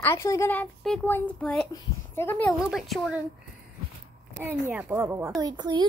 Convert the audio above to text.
Actually gonna have big ones, but they're gonna be a little bit shorter. And yeah, blah, blah, blah. Clue.